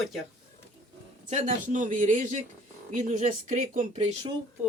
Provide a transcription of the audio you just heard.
Потяг. Це наш новий рижик. Він уже з криком прийшов.